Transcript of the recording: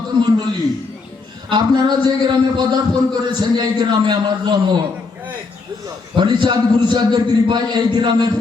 মণ্ডলী, আপনারা যে গ্রামে পদার্পণ করেছেন এই গ্রামে আমার জন্ম। হরিচাঁদ গুরুচাঁদের কৃপায় এই গ্রামের।